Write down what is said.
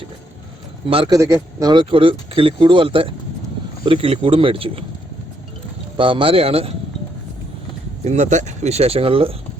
മാർക്കതൊക്കെ നമ്മൾ ഒരു കിളിക്കൂട് പോലത്തെ ഒരു കിളിക്കൂടും മേടിച്ചു. അപ്പോൾ അമ്മാരെയാണ് ഇന്നത്തെ വിശേഷങ്ങളിൽ.